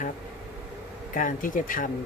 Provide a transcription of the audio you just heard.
ครับ การที่จะทำ